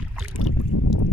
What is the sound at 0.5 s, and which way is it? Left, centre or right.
Boat, left.